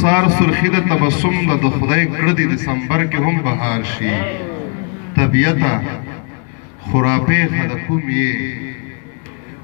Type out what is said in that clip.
سار سرخي د تبسم ده، د خدای کړه دې دسمبر کې هم بهار شي. طبیعته خو راپېښه د کوم یې.